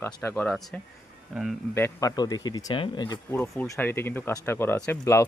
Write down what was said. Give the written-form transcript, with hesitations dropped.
কাজটা করা আছে এবং ব্যাক পার্টও দেখিয়ে দিচ্ছি আমি। এই যে পুরো ফুল শাড়িতে কিন্তু কাজটা করা আছে। ব্লাউজ।